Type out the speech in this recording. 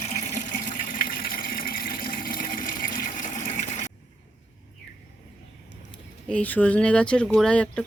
এই সজনে গাছের গোড়ায় একটা।